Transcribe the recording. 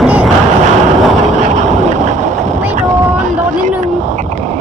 ไม่โดน โดนนิดนึง